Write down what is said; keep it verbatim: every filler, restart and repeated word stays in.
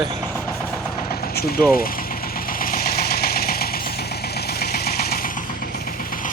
Чудово.